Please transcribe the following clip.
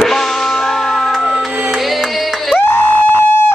Bye.